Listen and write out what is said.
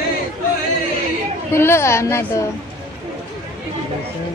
ᱠᱷᱩᱞᱟᱹᱜᱼᱟ ᱚᱱᱟ ᱫᱚ᱾